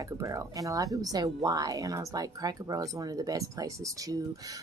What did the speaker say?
Barrel. And a lot of people say, why? And I was like, Cracker Barrel is one of the best places to